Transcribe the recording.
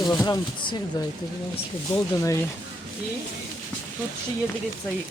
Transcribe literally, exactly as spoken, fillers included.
Кілограм цих дайте, будь ласка, голденові. І тут ще є, дивіться,